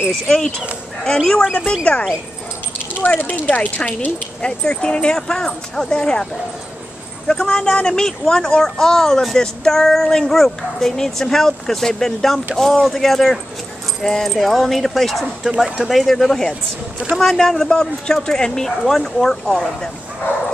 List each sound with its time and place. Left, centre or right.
0.1 s speech: centre
1.9 s speech: left
3.2 s speech: left; by 6.2 s centre
7.2 s speech: centre
15.4 s speech: centre